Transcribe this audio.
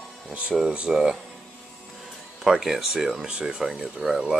It says, probably can't see it. Let me see if I can get the right light.